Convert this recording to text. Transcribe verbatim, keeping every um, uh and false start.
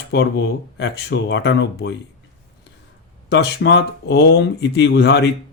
পর্ব একশো আটানব্বই। তস্মাৎ ওম ইতি উদাহরিত।